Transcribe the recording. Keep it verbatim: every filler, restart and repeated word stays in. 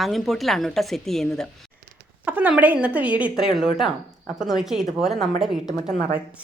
ഹാങ്ങിങ് പോട്ടിലാണ് കേട്ടോ സെറ്റ് ചെയ്യുന്നത്. അപ്പം നമ്മുടെ ഇന്നത്തെ വീഡിയോ ഇത്രയേ ഉള്ളൂ കേട്ടോ. അപ്പോൾ നോക്കിയാൽ ഇതുപോലെ നമ്മുടെ വീട്ടുമുറ്റം നിറച്ച്.